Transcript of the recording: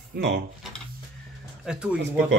No. Etui.